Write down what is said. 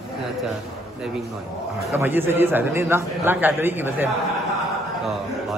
น่าจะได้วิ่งหน่อย ก็มายืดเส้นยืดสายสักนิดเนาะร่างกายตอนนี้กี่เปอร์เซ็นต์ ก็